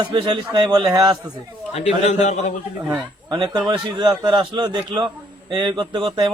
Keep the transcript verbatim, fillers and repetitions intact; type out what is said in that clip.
Specialist নাই, বলে হ্যাঁ আসতেছে। অ্যান্টিভেনম দেওয়ার কথা বলছিলি? হ্যাঁ, অনেকক্ষণ পরে শিশু ডাক্তার আসলো, দেখলো, এই করতে করতে।